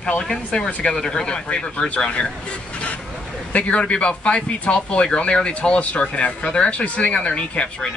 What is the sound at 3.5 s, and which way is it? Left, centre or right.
Speech, left.